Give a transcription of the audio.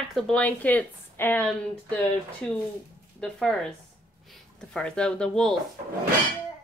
The blankets and the wools.